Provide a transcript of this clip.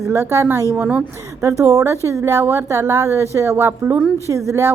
शिजलं का नाही म्हणून. तर थोडं शिजल्यावर त्याला वापलून शिजल्यावर.